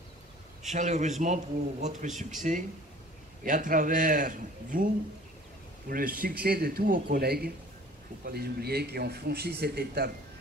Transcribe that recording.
Chaleureusement pour votre succès et à travers vous, pour le succès de tous vos collègues, il ne faut pas les oublier, qui ont franchi cette étape.